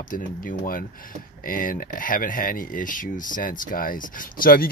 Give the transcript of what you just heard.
In a new one, and haven't had any issues since, guys. So if you